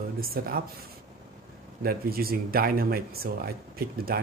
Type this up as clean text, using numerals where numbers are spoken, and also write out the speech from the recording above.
The setup that we're using Dynamic, so I picked the